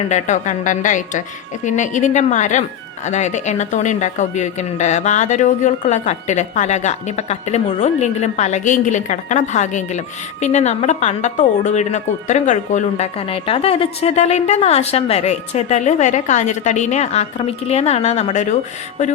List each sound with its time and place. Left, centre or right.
0.0 s speech: left